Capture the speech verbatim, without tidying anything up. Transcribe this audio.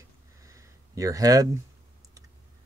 Your head.